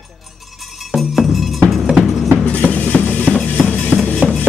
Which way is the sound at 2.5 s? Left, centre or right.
Left.